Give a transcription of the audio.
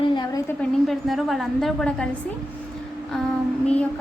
ఎవరైతే పెండింగ్ పెడుతున్నారో వాళ్ళందరూ కూడా కలిసి మీ యొక్క.